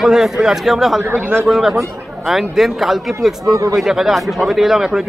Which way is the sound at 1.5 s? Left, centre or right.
Centre.